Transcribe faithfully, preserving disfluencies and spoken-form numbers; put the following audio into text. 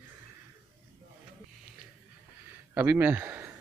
अभी मैं।